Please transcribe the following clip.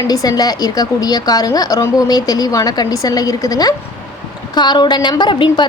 கண்டிஷனில் இருக்கக்கூடிய காருங்க. ரொம்பவுமே தெளிவான கண்டிஷனில் இருக்குதுங்க. காரோட நம்பர் அப்படின்னு.